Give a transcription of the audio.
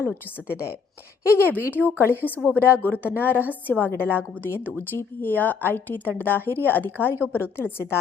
ಆಲೋಚಿಸುತ್ತಿದೆ. ಹೀಗೆ ವಿಡಿಯೋ ಕಳುಹಿಸುವವರ ಗುರುತನ್ನ ರಹಸ್ಯವಾಗಿಡಲಾಗುವುದು ಎಂದು ಜಿಬಿಎಯ IT ತಂಡದ ಹಿರಿಯ ಅಧಿಕಾರಿಯೊಬ್ಬರು ತಿಳಿಸಿದ್ದಾರೆ.